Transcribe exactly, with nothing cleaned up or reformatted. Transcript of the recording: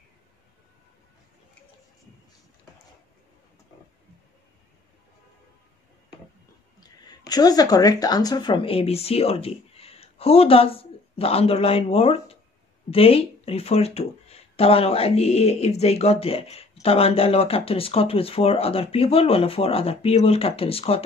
Choose the correct answer from A, B, C or D. Who does the underlined word they refer to? طبعا هو قال لي إيه if they got there. طبعا ده اللي هو Captain Scott with four other people ولا four other people, Captain Scott.